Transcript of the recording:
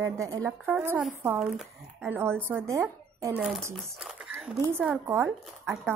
The electrons are found and also their energies. These are called atomic.